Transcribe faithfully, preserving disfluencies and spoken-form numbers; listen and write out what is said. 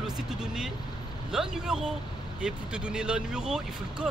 Aussi te donner leur numéro. Et pour te donner leur numéro, il faut le code.